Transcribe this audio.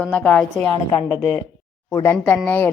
കാഴ്ചയാണ് കണ്ടത്. ഉടൻ തന്നെ.